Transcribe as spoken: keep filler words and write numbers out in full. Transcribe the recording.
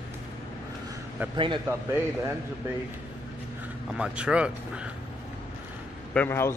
I painted the bay, the engine bay on my truck. Remember how I was